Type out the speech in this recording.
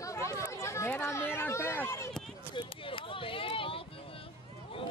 Man on man on pass.